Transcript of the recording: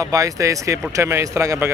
22-23 के पुट्ठे में इस तरह के बकरे।